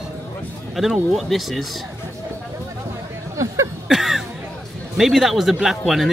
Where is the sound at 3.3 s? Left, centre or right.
Right.